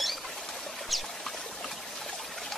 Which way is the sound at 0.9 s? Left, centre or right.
Centre.